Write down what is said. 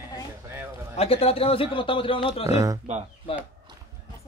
Hay que estar tirando así como estamos tirando nosotros, así. Va. Va.